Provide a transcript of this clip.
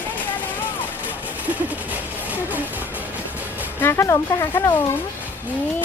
หาขนมค่ะหาขนม นี่